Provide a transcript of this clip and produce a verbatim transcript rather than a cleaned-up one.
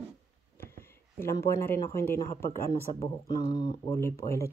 Ilang buwan na rin ako hindi nakapag ano sa buhok ng olive oil.